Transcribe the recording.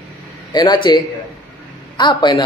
NAC? Ya. Apa NAC?